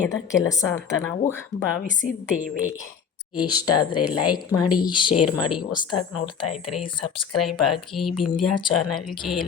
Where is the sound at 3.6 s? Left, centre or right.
Left.